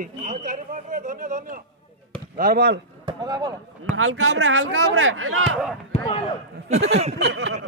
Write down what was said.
ଧର ବଲ୍। ହାଲକା ଉପରେ, ହାଲକା ଉପରେ।